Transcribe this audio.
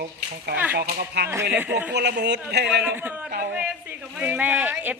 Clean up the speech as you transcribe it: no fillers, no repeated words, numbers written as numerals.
ของเก่าเก่าเขาก็พังด้วยแล้วกลัวระเบิดได้แล้ว ระเบิด เก่า แม่ FC เขาไม่ คุณแม่ ใช้ F